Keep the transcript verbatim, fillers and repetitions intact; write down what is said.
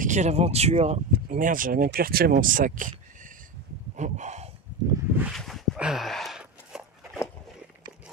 Quelle aventure! Merde, j'aurais même pu retirer mon sac. Ah.